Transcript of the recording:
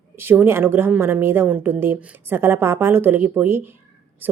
శివుని అనుగ్రహం మన మీద ఉంటుంది. సకల పాపాలు తొలగిపోయి.